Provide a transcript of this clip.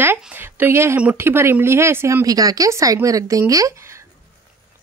तो ये मुट्ठी भर इमली है, इसे हम भिगा के साइड में रख देंगे।